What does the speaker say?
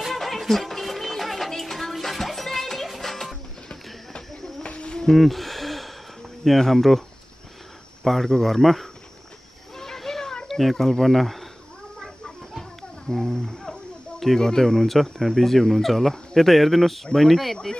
यहाँ हाम्रो पहाडको घरमा यहाँ कल्पना के गर्दै हुनुहुन्छ, त्यहाँ बिजी हुनुहुन्छ होला। यता हेरिदिनुहोस् बहिनी।